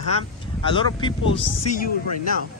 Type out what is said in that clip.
A lot of people see you right now.